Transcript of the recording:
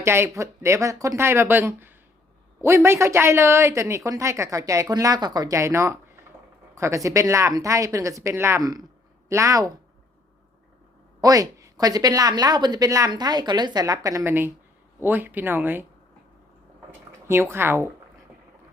ใจเดี๋ยวคนไทยมาเบิง อุ้ยไม่เข้าใจเลยแต่นี่คนไทยก็เข้าใจคนลาวก็เข้าใจเนาะ ข่อยก็สิเป็นล่ามไทยเพิ่นก็สิเป็นล่าม ลาว โอ้ยข่อยสิเป็นล่ามลาวเพิ่นสิเป็นล่ามไทยก็เลยสลับกันนะบัดนี้โอ้ยพี่น้องเอ้ย หิวข้าว